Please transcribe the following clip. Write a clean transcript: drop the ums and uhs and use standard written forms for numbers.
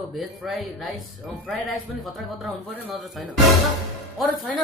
Veg fry rice, fry rice पनि खतरा खतरा हुनु पर्यो, नत्र छैन, अरू छैन।